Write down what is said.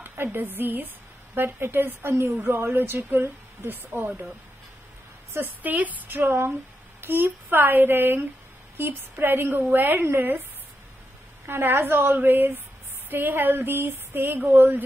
A disease, but it is a neurological disorder. So stay strong, keep fighting, keep spreading awareness, and as always, stay healthy, stay golden.